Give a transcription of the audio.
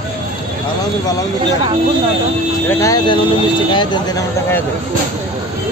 ভালো আঙ্গুর, ভালো আঙ্গুর। আঙ্গুর না তো। এটা খাইয়ে দেন, অন্য মিষ্টি খাইয়ে দেন, দেন আমরা খাইয়ে দেন।